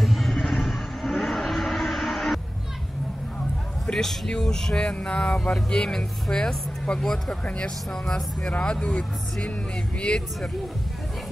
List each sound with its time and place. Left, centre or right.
0.0 s vehicle: centre
3.8 s speech: centre